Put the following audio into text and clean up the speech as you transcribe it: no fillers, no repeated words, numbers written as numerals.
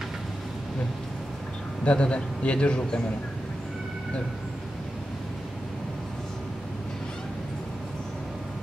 Да. Да, я держу камеру. Да.